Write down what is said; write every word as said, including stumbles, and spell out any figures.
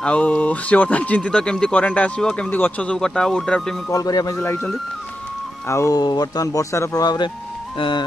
ଆଉ ସେ ବର୍ତ୍ତମାନ ଚିନ୍ତିତ କେମିତି କରେଣ୍ଟ ଆସିବ, କେମିତି ଗଛ ସବୁ କଟା ହେବ। ODRAF team call କରିବା ପାଇଁ ସେ ଲାଗିଛନ୍ତି। ଆଉ ବର୍ତ୍ତମାନ ବର୍ଷାର ପ୍ରଭାବରେ।